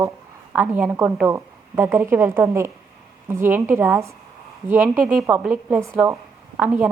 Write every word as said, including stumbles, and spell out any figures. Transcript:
అని అనుకుంటూ దగ్గరికి వెళ్తుంది. ఏంటి రాజ్, ఏంటిది పబ్లిక్ ప్లేస్లో అని.